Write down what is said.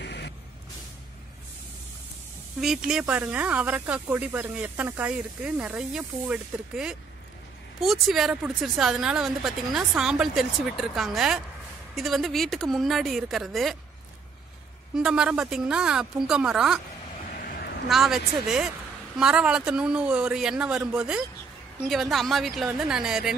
வீட்லயே பாருங்க அவரைக்காய் கொடி பாருங்க எத்தனை காய் இருக்கு, நிறைய பூ எடுத்திருக்கு. பூச்சி வேற பிடிச்சிருச்சு, அதனால வந்து பாத்தீங்கன்னா சாம்பல் தெளிச்சு விட்டுருக்காங்க. இது வந்து வீட்டுக்கு முன்னாடி இருக்கிறது. இந்த மரம் பாத்தீங்கன்னா புங்க மரம், நான் வச்சது. மரம் வளர்த்தணும்னு ஒரு எண்ணம் வரும்போது இங்கே வந்து அம்மா வீட்டில் வந்து நான்